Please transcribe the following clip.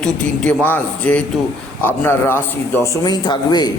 3টে মাস যেহেতু আপনার রাশি দশমেই থাকবে।